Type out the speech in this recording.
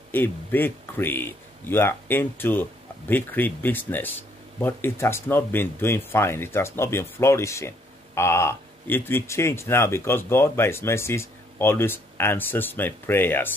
A bakery. You are into bakery business, but it has not been doing fine. It has not been flourishing. It will change now because God, by His mercies, always answers my prayers.